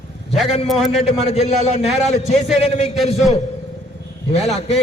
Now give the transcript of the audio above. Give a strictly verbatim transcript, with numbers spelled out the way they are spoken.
జగన్మోహన్ రెడ్డి మన జిల్లాలో నేరాలు చేసాడని మీకు తెలుసు. ఈవేళ అక్కయ్య.